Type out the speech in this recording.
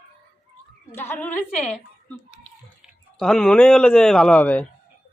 দারুণ হয়েছে। তখন মনে হলো যে ভালো হবে।